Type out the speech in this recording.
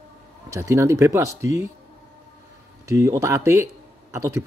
Jadi nanti bebas di otak-atik atau di.